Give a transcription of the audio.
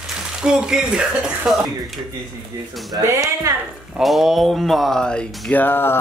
Cookies. Your cookies, you gave some back. Ben. Oh my god.